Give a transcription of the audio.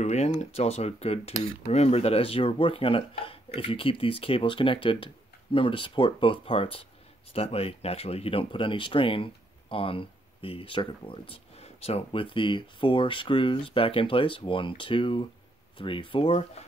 In. It's also good to remember that as you're working on it, if you keep these cables connected, remember to support both parts, so that way, naturally, you don't put any strain on the circuit boards. So with the four screws back in place, 1, 2, 3, 4,